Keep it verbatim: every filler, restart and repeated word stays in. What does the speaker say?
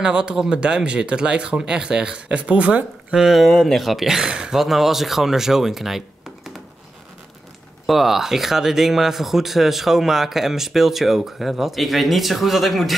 Naar wat er op mijn duim zit. Dat lijkt gewoon echt echt. Even proeven. Uh, nee, grapje. Wat nou als ik gewoon er zo in knijp? Oh. Ik ga dit ding maar even goed uh, schoonmaken en mijn speeltje ook. Hè, wat? Ik weet niet zo goed wat ik moet